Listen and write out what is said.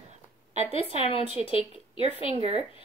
At this time, I want you to take your finger.